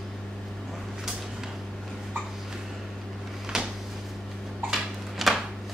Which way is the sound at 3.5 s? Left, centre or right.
Centre.